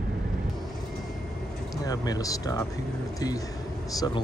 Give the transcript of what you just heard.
I've made a stop here at the 7-Eleven.